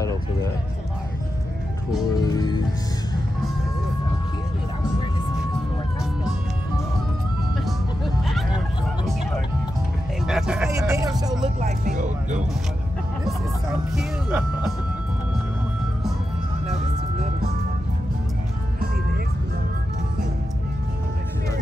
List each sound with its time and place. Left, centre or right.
2.1 s music: centre
7.6 s vehicle: centre
10.2 s vehicle: centre
11.8 s music: right
13.9 s speech: centre